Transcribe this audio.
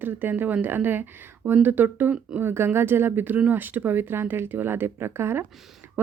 ಅಂದರೆ ಒಂದು ತೊಟ್ಟು ಗಂಗಾಜಲ ಬಿದ್ರೂ ಅಷ್ಟು ಪವಿತ್ರ ಅಂತ ಹೇಳ್ತೀವಲ್ಲ, ಅದೇ ಪ್ರಕಾರ.